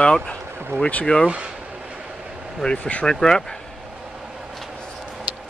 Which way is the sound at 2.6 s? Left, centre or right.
Centre.